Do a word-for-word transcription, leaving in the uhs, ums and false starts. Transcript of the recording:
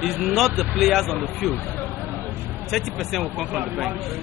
It's not the players on the field. thirty percent will come from the bench.